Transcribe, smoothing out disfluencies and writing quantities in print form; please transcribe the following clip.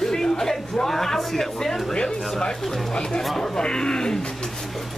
Yeah, I can see that working in the deck now that I play it.